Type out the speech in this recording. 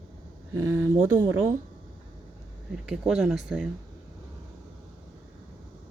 모둠으로 이렇게 꽂아 놨어요.